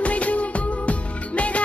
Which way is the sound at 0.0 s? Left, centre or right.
Left.